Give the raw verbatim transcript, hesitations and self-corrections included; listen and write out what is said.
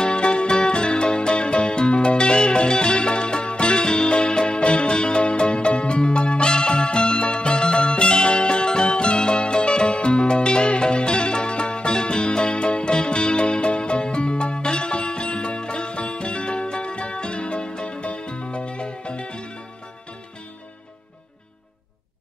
(no speech)